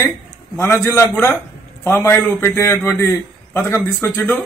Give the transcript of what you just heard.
మన జిల్లాకు కూడా ఫామ్ ఆయిల్ పెట్టేటువంటి పథకం తీసుకొచ్చిండు.